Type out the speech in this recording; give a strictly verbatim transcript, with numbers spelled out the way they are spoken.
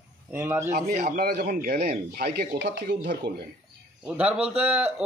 আপনি আপনারা যখন গেলেন, ভাইকে কোথা থেকে উদ্ধার করলেন? উদ্ধার বলতে।